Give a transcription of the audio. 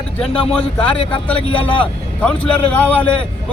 జెండా మోసి కార్యకర్తలకి ఇలా కౌన్సిలర్లు కావాలి.